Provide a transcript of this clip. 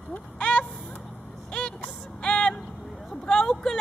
F, X, M, gebroken.